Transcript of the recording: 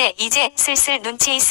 이제 슬슬 눈치.